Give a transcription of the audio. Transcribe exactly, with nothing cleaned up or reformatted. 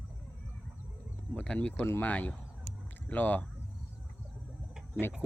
บ่ทันมีคนมาอยู่ รอ แม่ค